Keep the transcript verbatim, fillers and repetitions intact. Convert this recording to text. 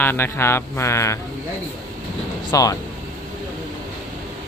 นะครับมา สอด